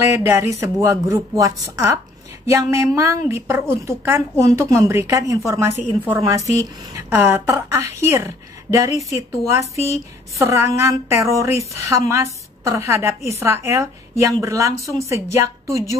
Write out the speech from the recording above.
Dari sebuah grup WhatsApp yang memang diperuntukkan untuk memberikan informasi-informasi terakhir dari situasi serangan teroris Hamas terhadap Israel yang berlangsung sejak 7